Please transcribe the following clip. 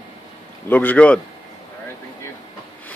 Looks good. All right, thank you.